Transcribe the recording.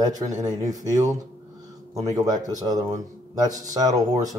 Veteran in a new field. Let me go back to this other one. That's Saddlehorse